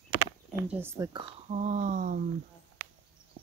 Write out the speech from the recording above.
And just the calm.